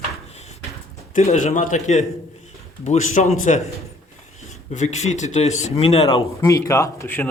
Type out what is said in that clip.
Tyle, że ma takie błyszczące wykwity, to jest minerał mika, to się